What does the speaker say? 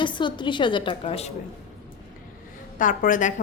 36,000 টাকা আসবে। তারপরে দেখা।